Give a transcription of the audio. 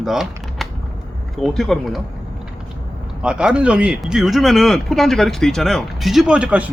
이거 어떻게 까는 거냐? 아, 까는 점이 이게 요즘에는 포장지가 이렇게 돼 있잖아요. 뒤집어야지 깔 수.